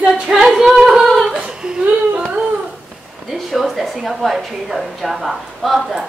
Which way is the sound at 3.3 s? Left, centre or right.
Centre.